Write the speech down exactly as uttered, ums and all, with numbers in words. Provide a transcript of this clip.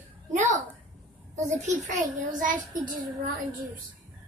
No, it was a pee prank. It was actually just rotten juice.